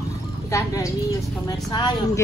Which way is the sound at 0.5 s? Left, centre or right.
Centre.